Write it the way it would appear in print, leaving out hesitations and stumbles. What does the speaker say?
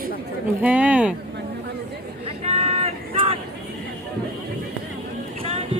হ্যাঁ।